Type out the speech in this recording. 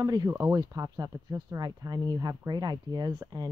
Somebody who always pops up at just the right timing. You have great ideas and